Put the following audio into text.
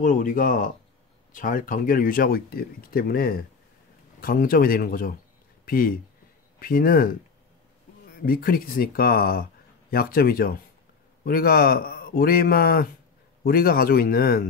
우리가 잘 관계를 유지하고 있기 때문에 강점이 되는 거죠. B는 weakness니까 약점이죠. 우리가 가지고 있는.